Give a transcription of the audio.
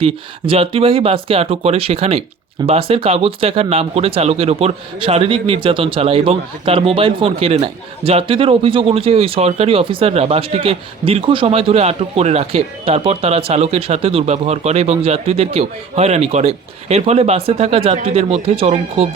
একটি যাত্রীবাহী বাসকে আটক করে। সেখানে বাসের কাগজ দেখার নাম করে চালকের ওপর শারীরিক নির্যাতন চালায় এবং তার মোবাইল ফোন কেড়ে নেয়। যাত্রীদের অভিযোগ অনুযায়ী ওই সরকারি অফিসাররা বাসটিকে দীর্ঘ সময় ধরে আটক করে রাখে। তারপর তারা চালকের সাথে দুর্ব্যবহার করে এবং যাত্রীদেরকেও হয়রানি করে। এর ফলে বাসে থাকা যাত্রীদের মধ্যে চরম ক্ষোভ।